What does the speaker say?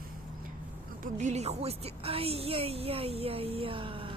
По білій хості. Ай-яй-яй-яй-яй.